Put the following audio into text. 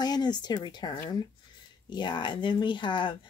Plan is to return. Yeah, and then we have